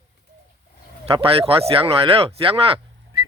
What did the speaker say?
ถ้าไปขอเสียงหน่อยเร็ว เสียงมา